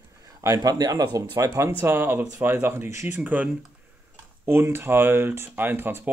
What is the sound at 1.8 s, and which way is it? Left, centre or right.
Speech, right.